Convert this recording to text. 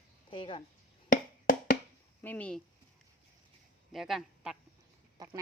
เทก่อน ไม่มี เดี๋ยวกันตัก